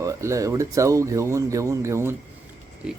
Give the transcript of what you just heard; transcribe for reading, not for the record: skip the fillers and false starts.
एवढं चव घेऊन घेऊन घेऊन. ठीक.